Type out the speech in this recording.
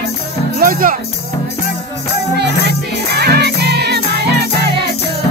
लैजा।